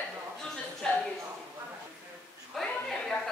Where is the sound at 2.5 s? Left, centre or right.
Centre.